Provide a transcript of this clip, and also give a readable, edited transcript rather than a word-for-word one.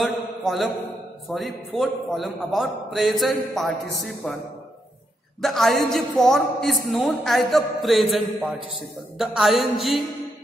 Column, sorry, fourth column about present participle. The ing form is known as the present participle. The ing.